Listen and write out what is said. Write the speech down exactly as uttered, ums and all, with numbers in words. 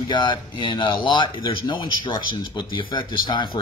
We got in a lot, there's no instructions, but the effect is time for